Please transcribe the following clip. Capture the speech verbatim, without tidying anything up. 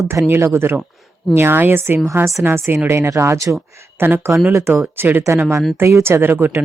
ధన్యులగుదురు. న్యాయ సింహాసనాసీనుడైన రాజు తన కన్నులతో చెడుతనమంతయు చెదరగొట్టును.